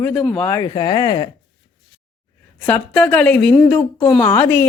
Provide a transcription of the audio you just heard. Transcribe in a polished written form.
முழுதும் வாழ்க. சப்தகலை விந்துக்கும் ஆதி.